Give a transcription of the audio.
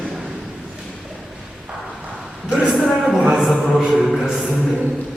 До ресторану вас запрошую, красуне.